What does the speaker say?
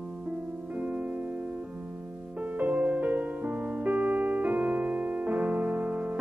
(no speech)